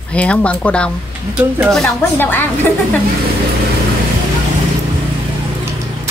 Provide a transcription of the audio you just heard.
Thì không bằng cô đồng. Cô đồng có gì đâu ăn.